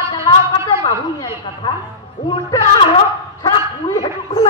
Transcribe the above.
ᱪᱟᱞᱟᱣ ᱠᱟᱛᱮ ᱵᱟᱹᱦᱩ ᱧᱮᱞ ᱠᱟᱛᱷᱟ, ᱩᱞᱴᱟᱹ ᱟᱨᱦᱚᱸ ᱥᱟᱞᱟ ᱠᱩᱲᱤ ᱦᱤᱡᱩᱜ ᱠᱟᱱᱟ᱾